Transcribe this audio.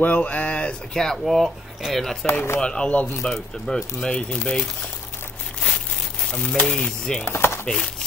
Well as a Katwalk, and I tell you what, I love them both. They're both amazing baits. Amazing baits.